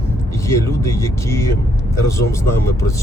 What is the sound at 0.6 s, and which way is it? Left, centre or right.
Speech, centre.